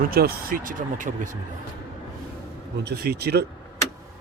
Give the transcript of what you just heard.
오른쪽 스위치를 한번 켜보겠습니다. 오른쪽 스위치를.